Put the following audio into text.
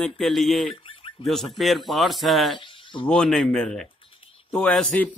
के लिए जो स्पेयर पार्ट्स है वो नहीं मिल रहे। तो ऐसी।